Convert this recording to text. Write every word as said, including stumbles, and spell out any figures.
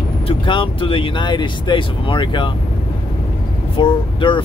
to come to the United States of America for their